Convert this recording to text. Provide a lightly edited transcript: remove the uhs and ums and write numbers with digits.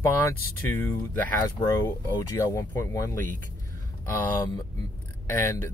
Response to the Hasbro OGL 1.1 leak, and